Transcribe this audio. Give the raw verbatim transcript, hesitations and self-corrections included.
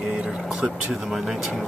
Clipped to the my nineteen.